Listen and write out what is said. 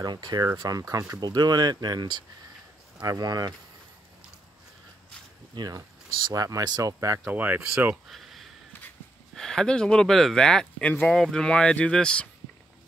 I don't care if I'm comfortable doing it, and I want to, you know, slap myself back to life. So there's a little bit of that involved in why I do this.